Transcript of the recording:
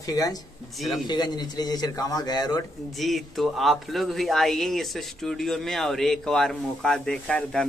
रफीगंज जी, रफीगंज निचली जी चिरकामा गया रोड जी। तो आप लोग भी आइए इस स्टूडियो में और एक बार मौका देकर।